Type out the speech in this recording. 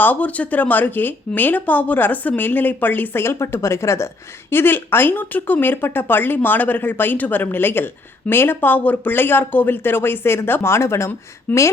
பாவூர்சத்திரம் அருகே மேலப்பாவூர் அரசு மேல்நிலைப் பள்ளி செயல்பட்டு வருகிறது. இதில் 500க்கும் மேற்பட்ட பள்ளி மாணவர்கள் பயின்று வரும் நிலையில் மேலப்பாவூர் பிள்ளையார் கோவில் தெருவை சேர்ந்த மாணவனும்.